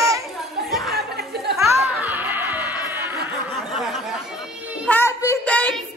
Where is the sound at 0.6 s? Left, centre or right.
Centre.